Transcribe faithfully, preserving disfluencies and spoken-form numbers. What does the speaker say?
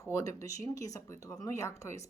Ходив до жінки і запитував: "Ну, як твої